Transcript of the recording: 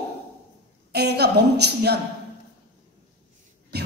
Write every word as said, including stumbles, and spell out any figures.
애가 멈추면.